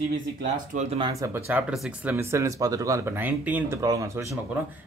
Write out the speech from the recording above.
CBSE class 12th maths. அப்போ chapter 6ல் மிஸ்சல்னிஸ் பார்த்துட்டு இருக்கோம். அது இப்போ 19th problem solution பார்க்க போகிறோம்.